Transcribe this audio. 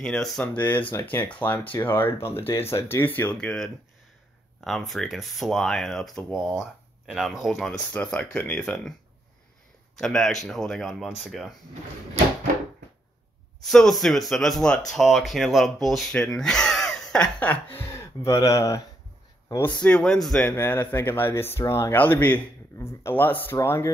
Some days when I can't climb too hard, but on the days I do feel good, I'm freaking flying up the wall, and I'm holding on to stuff I couldn't even imagine holding on months ago. So we'll see what's up. That's a lot of talk, a lot of bullshitting. But we'll see Wednesday, man. I think it might be strong. I'll either be a lot stronger.